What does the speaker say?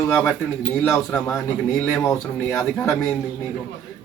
కాబట్టి నీకు నీళ్ళు అవసరమా? నీకు నీళ్ళు ఏం అవసరం? నీ అధికారం ఏంది నీకు?